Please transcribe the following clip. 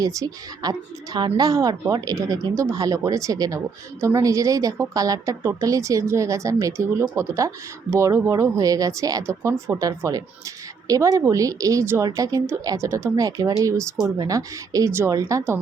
দিয়েছি। আর ঠান্ডা হওয়ার পর এটাকে কিন্তু ভালো করে ছেঁকে নেবো। তোমরা নিজেরাই দেখো কালারটা টোটালি চেঞ্জ হয়ে গেছে আর মেথিগুলো কতটা বড় বড় হয়ে গেছে এতক্ষণ ফোটার ফলে। এবারে বলি, এই জলটা কিন্তু এতটা তোমরা একেবারে ইউজ করবে না। এই জলটা তোমরা।